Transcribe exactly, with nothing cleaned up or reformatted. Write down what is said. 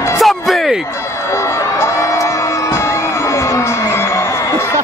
Something big!